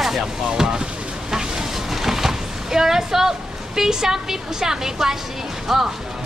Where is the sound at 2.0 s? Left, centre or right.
Centre.